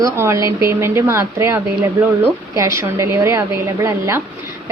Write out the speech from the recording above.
Online payment മാത്രമേ available ഉള്ളൂ, cash on delivery available അല്ല.